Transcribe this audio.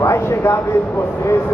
Vai chegar a vez de vocês.